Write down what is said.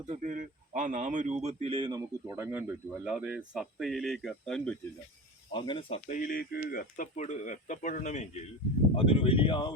യഥാർത്ഥത്തിൽ ആ നാമരൂപത്തിലേ നമുക്ക് തുടങ്ങാൻ പറ്റൂ, അല്ലാതെ സത്തയിലേക്ക് എത്താൻ പറ്റില്ല. അങ്ങനെ സത്തയിലേക്ക് എത്തപ്പെടണമെങ്കിൽ അതൊരു വലിയ ആ.